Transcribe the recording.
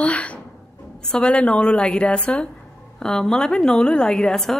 सबैलाई नौलो लागिरहेछ, मलाई पनि नौलो लागिरहेछ।